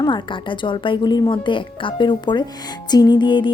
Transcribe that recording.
আর কাটা জলপাইগুলির মধ্যে 1 কাপের উপরে চিনি দিয়ে।